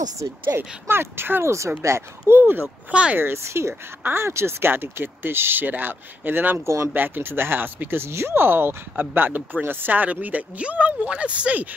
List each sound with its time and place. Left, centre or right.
0.5 s speech: right
1.8 s speech: right
2.6 s speech: centre
3.2 s speech: right
6.6 s speech: right
6.9 s speech: right
8.1 s speech: right